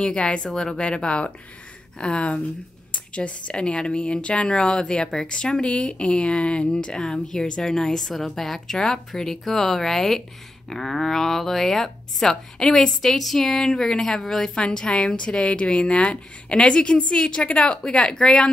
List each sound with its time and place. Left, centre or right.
0.0 s speech: left
0.5 s a woman's voice: centre
0.7 s a woman's voice: left; by 14.5 s centre
14.5 s speech: left